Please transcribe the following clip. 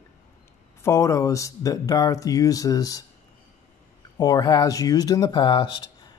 Photos that Darth uses or has used in the past.